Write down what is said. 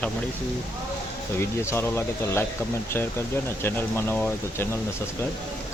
મળીશું. તો વિડીયો સારો લાગે તો like, comment, share કરજો અને ચેનલમાં નવા હોય તો ચેનલને સબસ્ક્રાઈબ.